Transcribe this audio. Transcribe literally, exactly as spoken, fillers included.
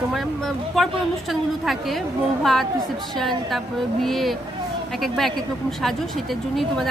তোমার পরপর অনুষ্ঠানগুলো থাকে, বৌভাত, রিসেপশন, তারপরে বিয়ে, এক একবার এক এক রকম সাজো, সেটার জন্যই তোমাদের।